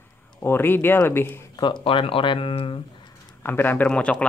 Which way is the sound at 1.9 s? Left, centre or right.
Left.